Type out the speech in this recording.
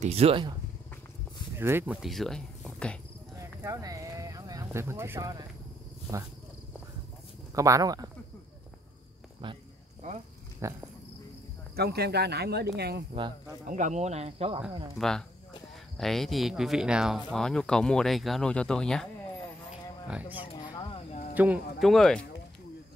Tỷ rưỡi thôi. Rate 1,5 tỷ. Ok. Rate 1,5 tỷ. Vâng. Có bán không ạ? Bán. Có. Dạ. Công xem ra nãy mới đi ngang. Vâng. Ông rồi mua nè, số ổng nè. Vâng. Đấy thì quý vị nào có nhu cầu mua đây cứ alo cho tôi nhé. Đấy. Trung ơi.